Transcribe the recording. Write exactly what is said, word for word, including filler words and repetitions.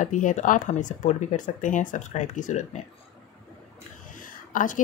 आती है तो आप हमें सपोर्ट भी कर सकते हैं सब्सक्राइब की सूरत में। आज के।